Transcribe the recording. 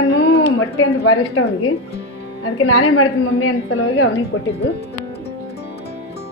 ನಾನು ಮೊಟ್ಟೆ ಅಂದ್ರೆ ಭಾರಿ ಇಷ್ಟ ಅವನಿಗೆ, ಅದಕ್ಕೆ ನಾನೇ ಮಾಡ್ತೀನಿ ಮಮ್ಮಿ ಅಂತ ಸಲುವಾಗಿ ಅವನಿಗೆ ಕೊಟ್ಟಿದ್ದು.